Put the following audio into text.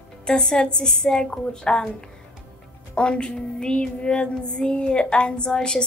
Das hört sich sehr gut an. Und wie würden Sie ein solches